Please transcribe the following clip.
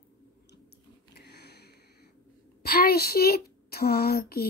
80 더하기.